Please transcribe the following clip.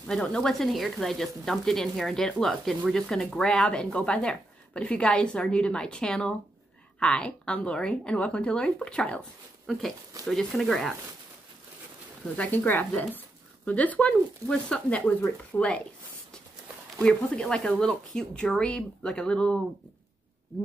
I don't know what's in here because I just dumped it in here and didn't look, and we're just going to grab and go by there. But if you guys are new to my channel, hi, I'm Lori, and welcome to Lori's Book Trials. Okay, so we're just going to grab. So I can grab this. So this one was something that was replaced. We were supposed to get like a little cute jewelry, like a little